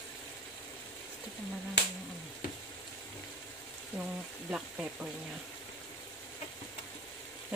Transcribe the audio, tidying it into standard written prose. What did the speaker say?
Gusto ko marami yung ano, yung black pepper niya.